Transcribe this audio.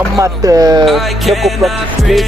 I'm at the local practice.